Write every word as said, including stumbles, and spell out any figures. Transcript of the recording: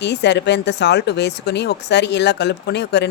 సరిపోయేంత సాల్ట్ వేసుకుని ఒకసారి ఇలా కలుపుకుని ఒక రెండు.